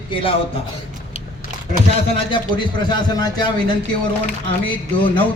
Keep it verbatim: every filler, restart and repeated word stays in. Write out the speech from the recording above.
केला होता. प्रशासनाच्या, पोलीस प्रशासनाच्या विनंतीवरून आम्ही दो नऊ.